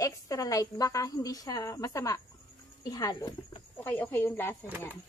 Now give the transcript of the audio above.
Extra light, baka hindi siya masama ihalo. Okay, okay yung lasa niya.